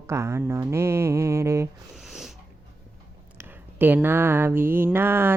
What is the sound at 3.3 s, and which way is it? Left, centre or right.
Mantra, right.